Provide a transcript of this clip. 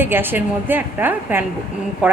গ্যাসের মধ্যে একটা প্যান কড়াই।